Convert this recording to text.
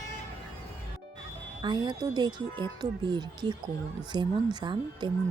আয়া তো দেখি এত ভিড়, কি কমু, যেমন জাম তেমন।